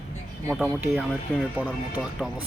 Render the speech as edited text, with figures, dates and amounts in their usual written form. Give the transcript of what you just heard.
মোটামুটি আমের প্রেমে পড়ার মতো একটা অবস্থা।